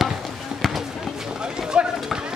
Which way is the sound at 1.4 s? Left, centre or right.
Centre.